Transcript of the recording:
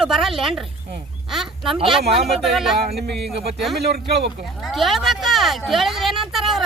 ಬರಲ್ಲೇನ್ರಿ? ನಮ್ಗೆ ಅಲ್ಲಮ್ಮ, ಮತ್ತೆ ಈಗ ನಿಮಗೆ ಈಗ ಮತ್ತೆ MLA ಅವ್ರನ್ನ ಕೇಳ್ಬೇಕು. ಕೇಳ್ಬೇಕ. ಕೇಳಿದ್ರೆ ಏನಂತಾರ ಅವ್ರ?